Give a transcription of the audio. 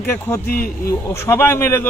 ক্ষতি সবাই মিলে।